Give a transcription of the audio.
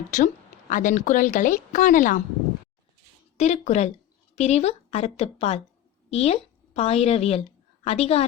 மற்றும் அதன் குறள்களை காணலாம். திருக்குறள் பிரிவு அறத்துப்பால், இயல் பாயிரவியல், அதிகாரம்.